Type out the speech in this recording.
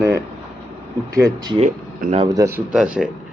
ઉઠ્યા જ છીએ અને આ બધા સૂતા છે.